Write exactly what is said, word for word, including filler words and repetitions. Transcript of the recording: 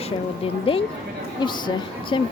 Ще один день і все. Це.